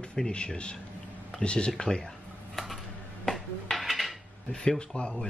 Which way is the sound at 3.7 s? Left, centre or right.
Centre.